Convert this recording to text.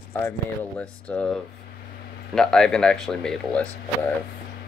I've made a list of... No, I haven't actually made a list, but I've